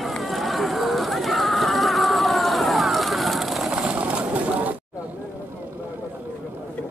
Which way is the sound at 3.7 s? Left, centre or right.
Right.